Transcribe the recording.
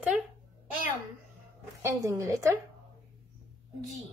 Letter M. Ending letter G.